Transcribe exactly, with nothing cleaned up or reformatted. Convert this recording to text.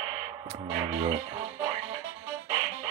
Wieder.